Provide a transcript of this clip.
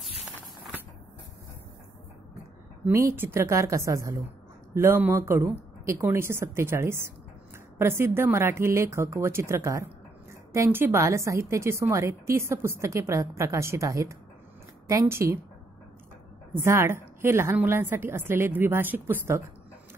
मी चित्रकार कसा झालो, ल. म. कडू, 1947. प्रसिद्ध मराठी लेखक व चित्रकार. त्यांची बालसाहित्याची सुमारे 30 पुस्तके प्रकाशित आहेत. त्यांची झाड हे लहान मुलांसाठी असलेले द्विभाषिक पुस्तक.